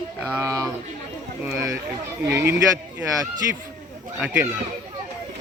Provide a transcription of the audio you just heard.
India chief trainer.